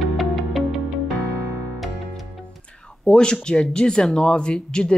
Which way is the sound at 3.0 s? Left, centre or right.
Centre.